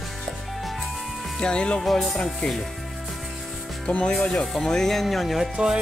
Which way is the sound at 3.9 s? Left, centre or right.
Left.